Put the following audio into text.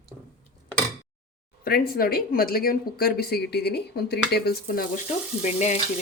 Friends ನೋಡಿ, ಮೊದಲಿಗೆ ಒಂದು ಕುಕ್ಕರ್ ಬಿಸಿಗಿಟ್ಟಿದ್ದೀನಿ. ಒಂದು 3 ಟೇಬಲ್ ಸ್ಪೂನ್ ಆಗೋಷ್ಟು ಬೆಣ್ಣೆ ಹಾಕಿದ್ದೀನಿ.